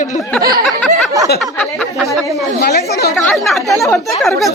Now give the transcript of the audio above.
काल नात्याला होतं.